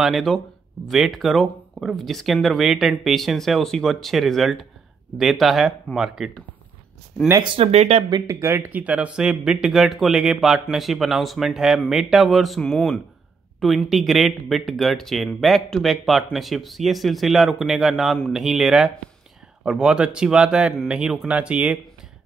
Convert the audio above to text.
आने दो, वेट करो, और जिसके अंदर wait and patience है उसी को अच्छे रिजल्ट देता है market. Next update है बिटगर्ट की तरफ से। बिटगर्ट को लेके पार्टनरशिप अनाउंसमेंट है। Metaverse Moon to integrate Bitgert chain, back to back partnerships. ये सिलसिला रुकने का नाम नहीं ले रहा है और बहुत अच्छी बात है, नहीं रुकना चाहिए।